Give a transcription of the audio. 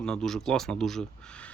Дуже класна, дуже.